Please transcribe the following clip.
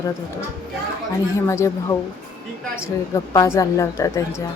करत होतो. आणि हे माझे भाऊ सगळे गप्पा चालल्या होत्या त्यांच्या.